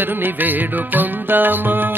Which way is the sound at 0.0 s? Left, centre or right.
Right.